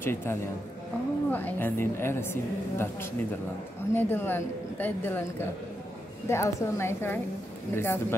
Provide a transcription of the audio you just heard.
Italian. Oh, I And in RSC Dutch, Netherlands. Oh, Netherlands. Netherlands coffee. That also nice, right? The This is the coffee.